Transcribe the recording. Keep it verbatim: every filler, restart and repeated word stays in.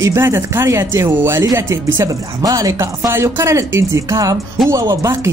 إبادة قريته ووالدته بسبب العمالقة، فيقرر الانتقام هو وباقي.